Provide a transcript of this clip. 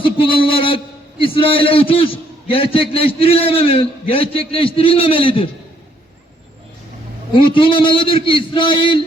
Kullanılarak İsrail'e uçuş gerçekleştirilmemelidir. Unutulmamalıdır ki İsrail.